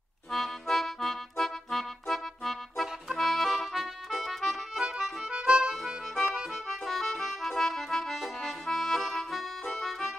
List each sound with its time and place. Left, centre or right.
0.3 s accordion: centre
5.3 s accordion: centre
6.7 s music: centre